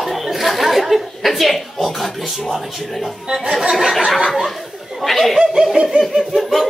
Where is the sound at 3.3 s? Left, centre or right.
Centre.